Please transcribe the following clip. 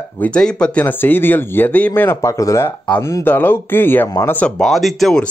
விஜய் பற்றின செய்திகள் எதையுமே நான் பார்க்கறதில்ல. அந்த அளவுக்கு என் மனசை பாதித்த ஒரு